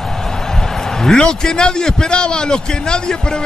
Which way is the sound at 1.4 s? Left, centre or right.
Centre.